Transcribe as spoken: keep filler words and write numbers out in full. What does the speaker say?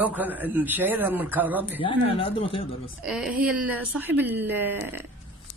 شايلها من الكهرباء. يعني على قد ما تقدر بس. آه، هي ال- صاحب ال-